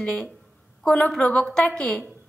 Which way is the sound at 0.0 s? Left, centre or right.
Centre.